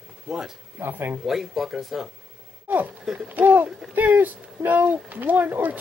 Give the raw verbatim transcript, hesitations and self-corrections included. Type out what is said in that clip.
What? Nothing. Why are you fucking us up? Oh, well, there's no one or